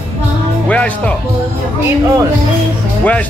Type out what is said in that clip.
Where I start? Eat all. Where I